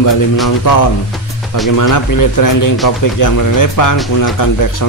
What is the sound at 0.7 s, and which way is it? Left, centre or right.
Speech, left.